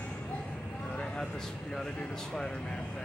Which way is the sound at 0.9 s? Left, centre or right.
Centre.